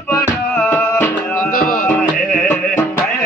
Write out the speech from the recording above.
بݨایا ہے۔